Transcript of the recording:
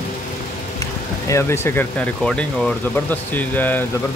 ये अभी इसे करते हैं रिकॉर्डिंग और ज़बरदस्त चीज़ है, ज़बरदस्त।